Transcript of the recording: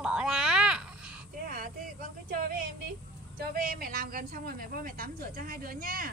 Bỏ ra. Thế hả? Thế con cứ chơi với em đi. Chơi với em mẹ làm gần xong rồi mẹ vô mẹ tắm rửa cho hai đứa nha.